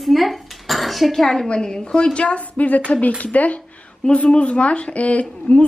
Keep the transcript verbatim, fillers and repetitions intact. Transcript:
Şekerli vanilin koyacağız. Bir de tabii ki de muzumuz var. E, muz